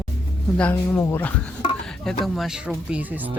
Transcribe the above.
Ang daming mura. Itong mushroom pieces.